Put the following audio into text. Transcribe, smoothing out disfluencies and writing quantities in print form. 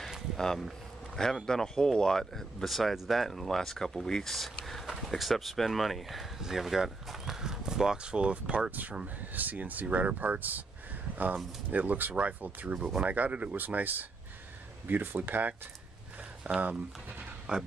I haven't done a whole lot besides that in the last couple weeks, except spend money. See, I've got a box full of parts from CNCRouter Parts. It looks rifled through, but when I got it, it was nice, beautifully packed. I